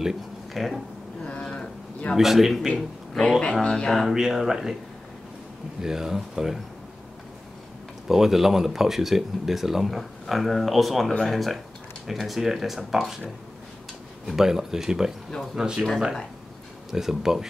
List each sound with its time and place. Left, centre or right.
0.0 s speech: centre
1.2 s a sound: centre
2.1 s speech: centre
3.2 s speech: centre
4.1 s speech: centre
5.8 s speech: centre
8.1 s speech: centre
14.2 s speech: centre
16.9 s speech: centre